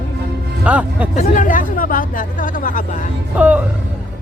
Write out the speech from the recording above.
Ah! Ano lang reaction mo about that? Natawa-tawa ka ba? Oh,